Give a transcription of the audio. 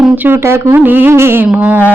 చుటకునేమో.